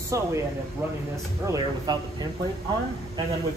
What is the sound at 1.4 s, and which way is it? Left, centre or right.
Speech, centre.